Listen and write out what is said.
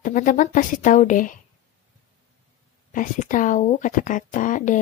Teman-teman pasti tahu deh. Pasti tahu kata-kata.